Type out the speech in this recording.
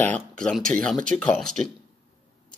Out, because I'm going to tell you how much it costed.